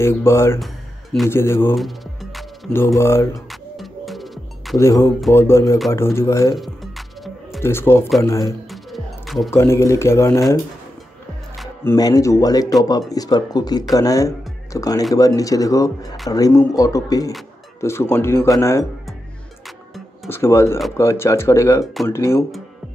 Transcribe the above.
एक बार, नीचे देखो दो बार, तो देखो बहुत बार मेरा कार्ड हो चुका है। तो इसको ऑफ करना है। ऑफ करने के लिए क्या करना है, manage wallet top up, इस पर आपको क्लिक करना है। तो करने के बाद नीचे देखो रिमूव ऑटो पे, तो इसको कंटिन्यू करना है। उसके बाद आपका चार्ज करेगा, कंटिन्यू।